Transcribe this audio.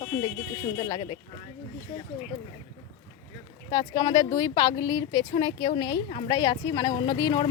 তখন দেখবি কি সুন্দর লাগে দেখতে। ভীষণ সুন্দর লাগে। তো আজকে আমাদের দুই পাগলির পেছনে কেউ নেই, আমরাই আছি। মানে অন্যদিন ওর।